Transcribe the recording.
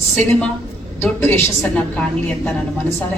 Cinema ದೊಡ್ಡ ಯಶಸ್ಸನ್ನ ಕಾಣಲಿ ಅಂತ ನಾನು ಮನಸಾರೆ.